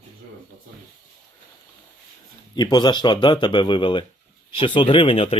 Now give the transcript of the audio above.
Живем, пацани. І поза штат, да, тебе вивели? 600 гривень.